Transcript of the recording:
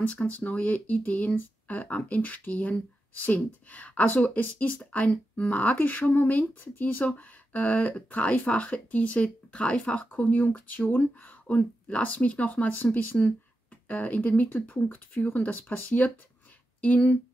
Ganz, ganz neue Ideen am Entstehen sind. Also es ist ein magischer Moment, diese Dreifachkonjunktion. Und lass mich nochmals ein bisschen in den Mittelpunkt führen. Das passiert in